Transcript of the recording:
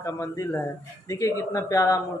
का मंदिर है। देखिए कितना प्यारा मूर्ति।